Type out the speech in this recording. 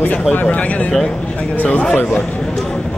The playbook, okay? So the playbook.